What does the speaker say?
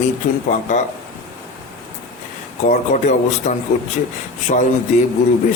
মিথুন পাকা কর্কটে অবস্থান করছে, স্বয়ং দেবগুরু।